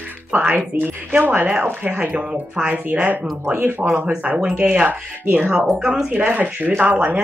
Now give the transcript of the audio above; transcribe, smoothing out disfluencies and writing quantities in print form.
筷子，因為咧屋企係用木筷子咧，唔可以放落去洗碗機啊。然後我今次咧係主打揾一